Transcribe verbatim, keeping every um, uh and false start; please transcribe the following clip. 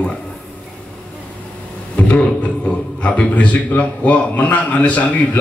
Betul, betul. Habib Rizieq bilang, wah menang Anies Sandi.